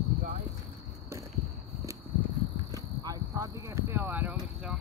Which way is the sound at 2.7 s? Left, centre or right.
Centre.